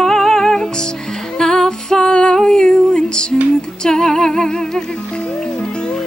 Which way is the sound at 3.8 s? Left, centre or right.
Centre.